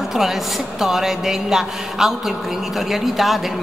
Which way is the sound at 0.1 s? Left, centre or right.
Centre.